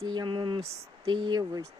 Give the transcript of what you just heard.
Мстивості.